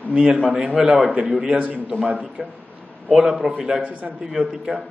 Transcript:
Ni el manejo de la bacteriuria asintomática o la profilaxis antibiótica